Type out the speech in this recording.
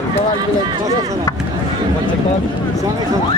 बवाल मिलाइदिन्छु।